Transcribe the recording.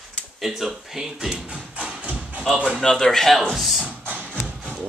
It's a painting of another house.